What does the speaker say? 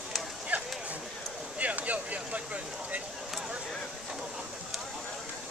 Yeah, much better.